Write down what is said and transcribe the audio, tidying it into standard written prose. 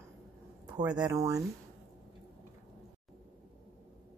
Pour that on.